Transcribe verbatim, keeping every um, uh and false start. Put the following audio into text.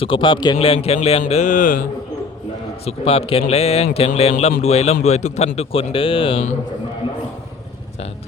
สุขภาพแข็งแรงแข็งแรงเด้อ สุขภาพแข็งแรงแข็งแรงร่ำรวยร่ำรวยทุกท่านทุกคนเด้อ สาธุ